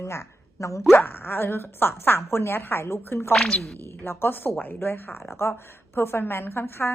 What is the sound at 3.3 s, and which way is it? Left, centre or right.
Speech, centre.